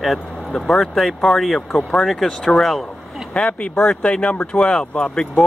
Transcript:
At the birthday party of Copernicus Torello. Happy birthday number 12, big boy.